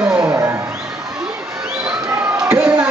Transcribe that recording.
Queda.